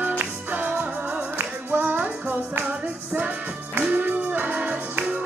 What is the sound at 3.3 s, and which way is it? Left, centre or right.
Music, right.